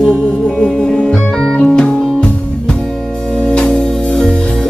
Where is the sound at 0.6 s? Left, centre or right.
Centre.